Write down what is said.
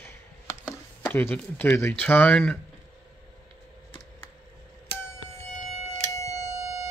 Do the tone.